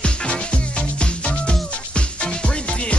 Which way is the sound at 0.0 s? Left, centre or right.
Left.